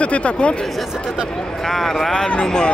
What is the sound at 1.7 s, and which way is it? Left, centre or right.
Speech, centre.